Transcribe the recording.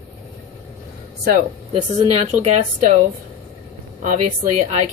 So, this is a natural gas stove. Obviously, I